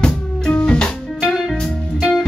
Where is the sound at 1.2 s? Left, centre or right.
Centre.